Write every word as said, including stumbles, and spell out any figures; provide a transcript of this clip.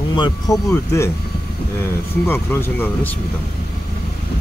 정말 퍼부을 때, 예, 순간 그런 생각을 했습니다.